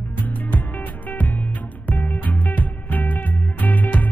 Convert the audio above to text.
(no speech)